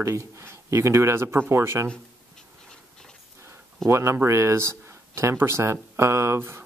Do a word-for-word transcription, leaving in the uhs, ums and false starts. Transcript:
You can do it as a proportion. What number is ten percent of